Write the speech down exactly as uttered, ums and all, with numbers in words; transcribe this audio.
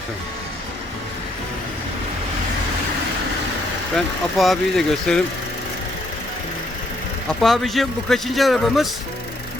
Ben Apo abiyi de göstereyim. Apo abicim, bu kaçıncı arabamız?